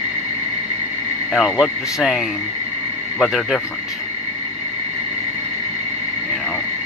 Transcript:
And it'll look the same, but they're different. You know.